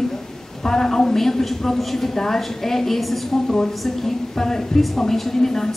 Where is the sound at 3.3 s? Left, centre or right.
Centre.